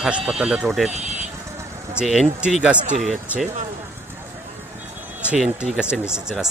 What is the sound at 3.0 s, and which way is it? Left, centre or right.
Speech, centre.